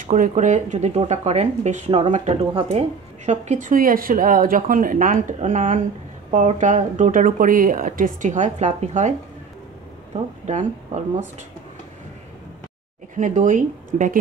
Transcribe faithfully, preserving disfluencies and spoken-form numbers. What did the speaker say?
করে করে যদি ডোটা করেন বেশ নরম একটা ডো হবে। সব কিছুই আসলে যখন নান নান পরোটা ডোটার উপরেই টেস্টি হয়, ফ্লাফি হয়। তো ডান অলমোস্ট। এখানে দই, বেকিং।